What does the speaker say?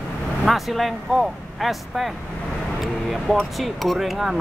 Nasi lengko, es teh, iya, poci, gorengan.